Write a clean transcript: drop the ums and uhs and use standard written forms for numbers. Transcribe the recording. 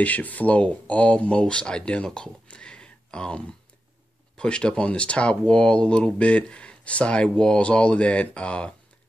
They should flow almost identical. Pushed up on this top wall a little bit, side walls, all of that.